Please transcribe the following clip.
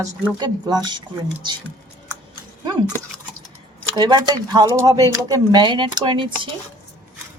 মাছগুলোকে ব্লাশ করে নিচ্ছি। তো এবার বেশ ভালোভাবে এগুলোকে ম্যারিনেট করে নিচ্ছি।